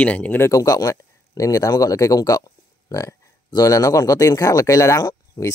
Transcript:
Này, những cái nơi công cộng ấy, nên người ta mới gọi là cây công cộng. Đấy. Rồi là nó còn có tên khác là cây lá đắng. Vì